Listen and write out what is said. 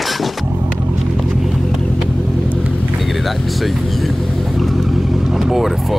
Nigga, did I just say you? I'm bored as fuck.